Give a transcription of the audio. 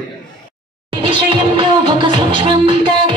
విషయంలో ఒక సూక్ష్మం.